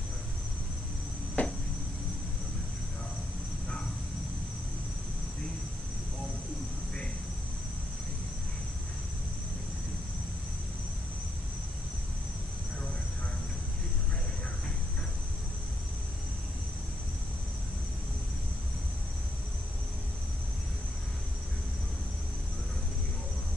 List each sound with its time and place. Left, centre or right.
1.4 s cricket: left